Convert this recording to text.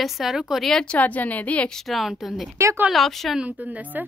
చేస్తారు. Courier charge అనేది extra ఉంటుంది. Video call option ఉంటుందా సార్?